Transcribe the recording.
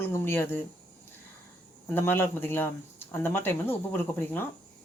விழுங்க முடியாது, அந்த மாதிரிலாம் இருக்கும் பார்த்தீங்களா? அந்த மாதிரி டைம் வந்து உப்பு போட்டு கொப்பளிக்கலாம்.